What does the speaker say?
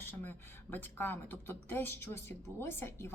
Вашими батьками. Тобто десь щось відбулося і.